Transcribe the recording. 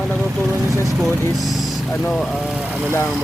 Natutunan niya sa school is ano lang.